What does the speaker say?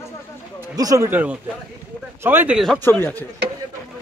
200 মিটারের মধ্যে সবাই দেখে, সব ছবি আছে।